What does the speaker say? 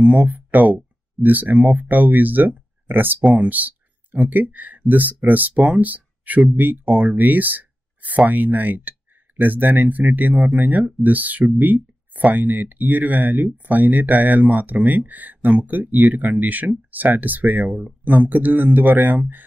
M of tau, this m of tau is the response. Okay, this response should be always finite. Less than infinity എന്ന് പറഞ്ഞു കഴിഞ്ഞാൽ this should be finite. ഈ ഒരു value finite ആയാൽ മാത്രമേ നമുക്ക് ഈ ഒരു കണ്ടീഷൻ സാറ്റിസ്ഫൈ ആവുള്ളൂ. നമുക്കിതിൽ നിന്ന് എന്ത് പറയാം?